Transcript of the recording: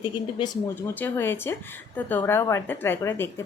কিন্তু বেশ মুচমুচে হয়েছে। তো তোমরাও বাড়িতে ট্রাই করে দেখতে।